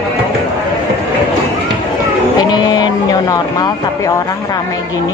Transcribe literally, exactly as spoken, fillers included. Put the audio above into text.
Ini new normal tapi orang ramai gini.